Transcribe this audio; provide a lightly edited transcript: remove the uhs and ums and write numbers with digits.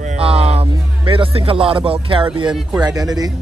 Made us think a lot about Caribbean queer identity.